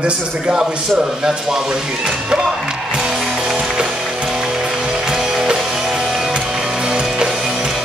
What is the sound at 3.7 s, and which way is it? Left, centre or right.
Music, right.